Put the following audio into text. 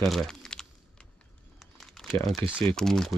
Carré, che anche se comunque